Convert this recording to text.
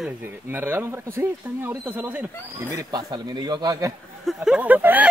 ¿Me regala un fresco? Sí, está bien, ahorita se lo sirvo. Y mire, pásale, mire, yo acá. Acabo de botar.